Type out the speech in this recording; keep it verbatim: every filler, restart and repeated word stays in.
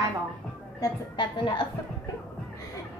Eyeball. That's, that's enough.